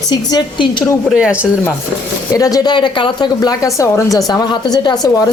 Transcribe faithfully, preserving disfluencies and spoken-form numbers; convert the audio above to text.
Six Z তিনশোর উপরে এসএসের মান। এটা যেটা, এটা কালার থাকে ব্ল্যাক আছে, অরেঞ্জ আছে। আমার হাতে যেটা আছে অরেঞ্জ।